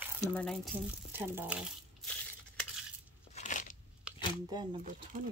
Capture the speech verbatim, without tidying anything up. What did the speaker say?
Number nineteen, ten dollars. And then number twenty.